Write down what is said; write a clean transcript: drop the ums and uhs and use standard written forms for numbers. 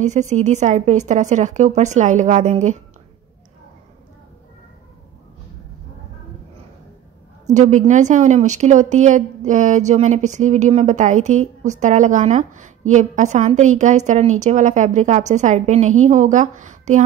इसे सीधी साइड पे इस तरह से रख के ऊपर सिलाई लगा देंगे। जो बिगनर्स हैं उन्हें मुश्किल होती है, जो मैंने पिछली वीडियो में बताई थी उस तरह लगाना। ये आसान तरीका है। इस तरह नीचे वाला फैब्रिक आपसे साइड पे नहीं होगा। तो यहाँ।